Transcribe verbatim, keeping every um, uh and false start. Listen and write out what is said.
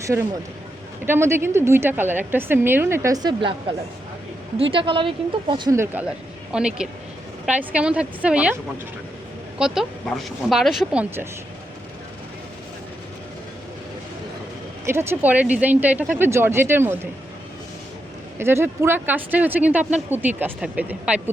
মধ্যে। এটার মধ্যে কিন্তু দুইটা কালার, একটা হচ্ছে মেরুন, এটা হচ্ছে ব্ল্যাক কালার। দুইটা কালারই কিন্তু পছন্দের কালার অনেকের। প্রাইস কেমন থাকতেছে ভাইয়া? বারোশো পঞ্চাশ টাকা। কত? বারোশো। বারোশো পঞ্চাশ। এটা হচ্ছে পরের ডিজাইনটা, এটা থাকবে জর্জেটের মধ্যে। এটা হচ্ছে পুরা কাজটাই হচ্ছে কিন্তু আপনার পুঁতির কাজ থাকবে, যে পাইপ।